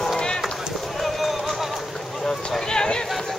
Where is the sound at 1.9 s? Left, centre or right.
Centre.